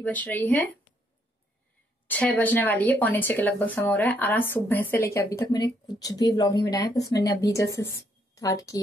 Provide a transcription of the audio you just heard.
बज रही है 6 बजने वाली है, 5:45 के लगभग समय हो रहा है। और आज सुबह से लेकर अभी तक मैंने कुछ भी व्लॉग नहीं बनाया, बस मैंने अभी जस्ट स्टार्ट किया।